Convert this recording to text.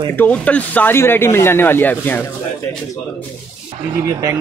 Total सारी variety मिल जाने वाली है आपके यहाँ। लीजिए भैया।